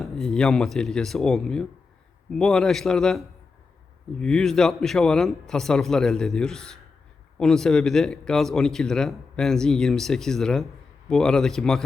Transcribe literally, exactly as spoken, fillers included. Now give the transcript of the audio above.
Yanma tehlikesi olmuyor. Bu araçlarda yüzde altmışa varan tasarruflar elde ediyoruz. Onun sebebi de gaz on iki lira, benzin yirmi sekiz lira. Bu aradaki makas.